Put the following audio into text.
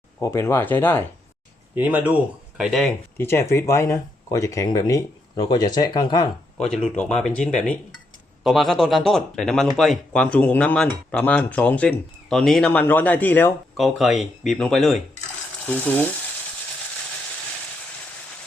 ก็เป็นว่าใช้ได้ ทีนี้มาดูไข่แดงที่แช่ฟรีซไว้นะ ก็จะแข็งแบบนี้ เราก็จะแซะข้างๆ ก็จะหลุดออกมาเป็นชิ้นแบบนี้ ต่อมาขั้นตอนการทอดใส่น้ำมันลงไป ความสูงของน้ำมันประมาณ 2 เส้น ตอนนี้น้ำมันร้อนได้ที่แล้วก็เอาไข่บีบลงไปเลย สูงๆ